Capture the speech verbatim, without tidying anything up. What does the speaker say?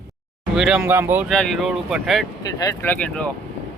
Viramgam Bahucharaji road ઉપર ઠેઠ ઠેઠ લગીને જો.